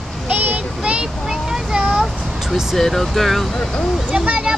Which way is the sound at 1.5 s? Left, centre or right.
Centre.